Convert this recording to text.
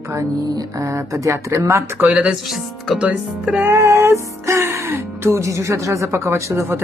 Pani pediatry. Matko, ile to jest wszystko, to jest stres! Tu dzidziusia trzeba zapakować tu do fotela.